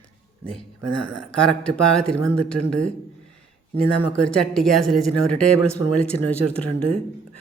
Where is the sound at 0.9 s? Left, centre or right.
Right.